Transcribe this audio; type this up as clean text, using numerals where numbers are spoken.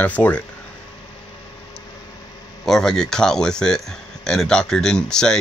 Afford it. Or if I get caught with it and a doctor didn't say